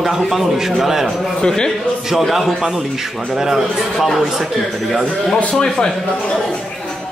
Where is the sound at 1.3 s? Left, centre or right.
Centre.